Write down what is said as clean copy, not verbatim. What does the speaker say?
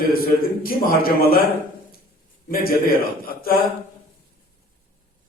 De söyledim, tüm harcamalar medyada yer aldı. Hatta